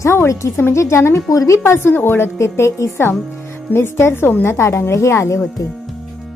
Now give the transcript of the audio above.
ओळखीचं, म्हणजे ज्यांना मी पूर्वीपासून ओळखते, ते इसम मिस्टर सोमनाथ आडांगळे हे आले होते.